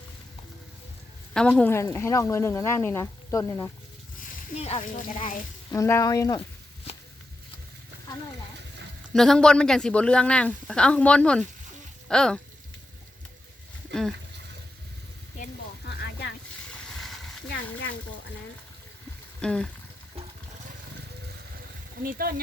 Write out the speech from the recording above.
เอามาหุงให้น้องหน่วยหนึ่งนะนางนี่นะต้นนี่นะ นี่เอาเองก็ได้ มันได้เอาเองหน่อย เอาหน่อยแหละ หน่วยข้างบนมันจังสีบเรื่องนางเอาข้างบนพุ่นเออ เห็นบอกเขาเอาอย่างก็อันนั้น อืม อันนี้ต้น